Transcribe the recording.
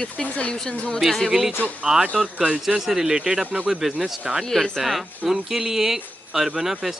Gifting solutions हो, basically जो art और कल्चर से रिलेटेड अपना कोई बिजनेस स्टार्ट करता है, उनके लिए अर्बना फेस्ट।